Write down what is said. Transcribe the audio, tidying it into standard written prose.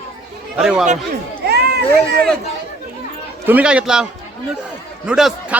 अरे वा वा. तुम्ही काय घेतला? नूडल्स. खा.